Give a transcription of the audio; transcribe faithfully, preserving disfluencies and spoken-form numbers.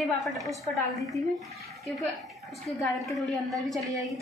वापस उस पर डाल दी थी मैं, क्योंकि उसके गाजर के थोड़ी अंदर भी चली जाएगी।